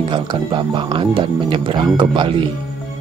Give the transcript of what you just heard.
Meninggalkan Blambangan dan menyeberang ke Bali.